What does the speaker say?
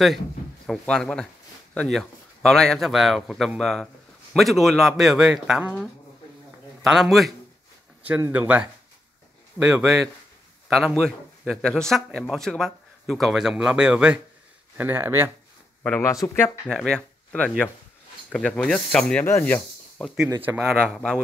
Dòng khoan các bác này rất là nhiều. Và hôm nay em sẽ về khoảng tầm mấy chục đôi loa BV 850 trên đường về. BV 850 đẹp xuất sắc, em báo trước các bác nhu cầu về dòng loa BV liên hệ với em. Và dòng loa súp kép liên hệ với em rất là nhiều. Cập nhật mới nhất trầm thì em rất là nhiều. Bác tin này trầm AR 30.